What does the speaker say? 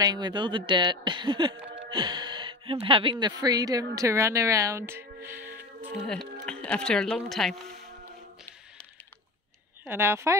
Playing with all the dirt. I'm having the freedom to run around after a long time. And our fire